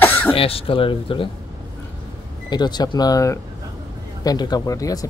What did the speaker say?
Ash কালারের ভিতরে। এটা হচ্ছে আপনার প্যান্টের কাপড়, ঠিক আছে?